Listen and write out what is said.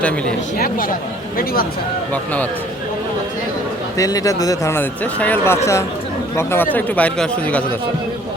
মিলিয়ে। বেটি বাচ্চা। বকনা বাচ্চা। 3 লিটার দুধের ধারণা দিচ্ছে। সাইয়াল বাচ্চা, বকনা বাচ্চা একটু বাইর করার সুযোগ আছে দর্শক।